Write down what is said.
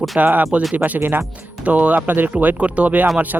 রিপোর্টটা পজিটিভ আসে কিনা। তো আপনাদের একটু ওয়েট করতে হবে আমার সাথে।